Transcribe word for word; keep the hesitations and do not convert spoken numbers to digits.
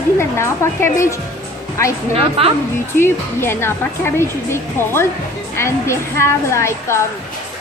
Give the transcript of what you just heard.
The Napa cabbage, I heard Napa? From YouTube. Yeah, Napa cabbage they call, and they have like um.